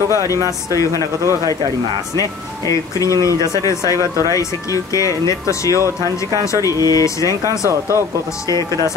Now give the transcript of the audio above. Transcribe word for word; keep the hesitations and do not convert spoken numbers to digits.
がありますというふうなことが書いてありますね。えー、クリーニングに出される際はドライ石油系ネット使用、短時間処理、えー、自然乾燥とご指定ください。